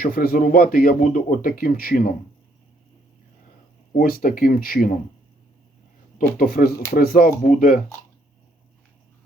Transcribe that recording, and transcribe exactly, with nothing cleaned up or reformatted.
Що фрезерувати я буду от таким чином. Ось таким чином. Тобто фреза буде.